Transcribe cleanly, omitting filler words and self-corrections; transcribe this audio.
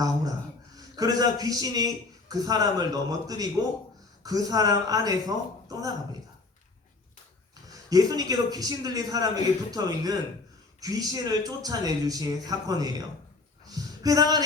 나오라. 그러자 귀신이 그 사람을 넘어뜨리고 그 사람 안에서 떠나갑니다. 예수님께서 귀신 들린 사람에게 붙어있는 귀신을 쫓아내 주신 사건이에요. 회당 안에.